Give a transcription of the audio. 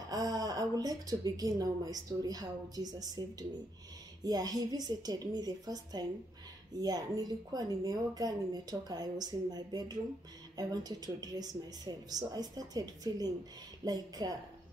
I would like to begin now my story, how Jesus saved me. Yeah, he visited me the first time. Yeah, nilikuwa nimeoga, nimetoka. I was in my bedroom. I wanted to dress myself. So I started feeling like